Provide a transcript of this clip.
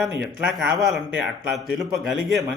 ఎట్లా కావాలంటే అట్లా తెలుపగలిగే.